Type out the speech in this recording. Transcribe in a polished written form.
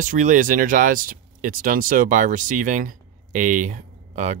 This relay is energized. It's done so by receiving a